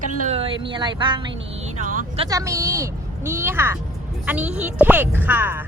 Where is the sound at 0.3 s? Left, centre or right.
Right.